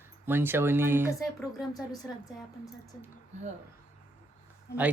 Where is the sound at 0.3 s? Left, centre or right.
Centre.